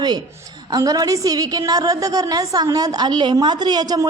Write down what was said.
अंगणवाडी सेविकेंना रद्द करण्यास सांगण्यात आले. मात्र याच्यामुळे.